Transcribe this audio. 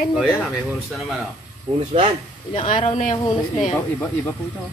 Oh, yan, may hunos na naman, oh. Hunos ba yan? Ilang araw na yung hunos na yan. Iba po ito.